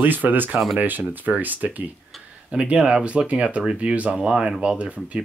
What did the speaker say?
At least for this combination, it's very sticky. And again, I was looking at the reviews online of all the different people.